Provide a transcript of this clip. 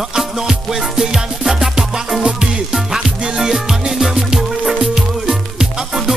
No ask no question. That a Papa Obi. Ask the late man in him boy. I could.